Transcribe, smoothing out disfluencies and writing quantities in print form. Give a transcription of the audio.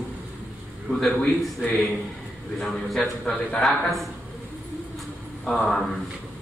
Luther Witz de la Universidad Central de Caracas.